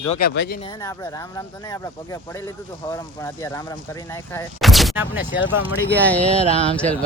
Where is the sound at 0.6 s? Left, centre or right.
Centre.